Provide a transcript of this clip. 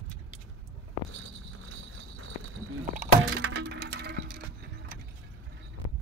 (no speech)